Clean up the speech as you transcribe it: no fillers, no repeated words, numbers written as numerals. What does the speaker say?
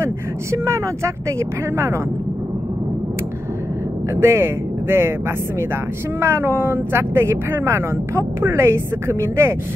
10만원 짝대기 8만원. 네, 맞습니다. 10만원 짝대기 8만원. 퍼플레이스 금인데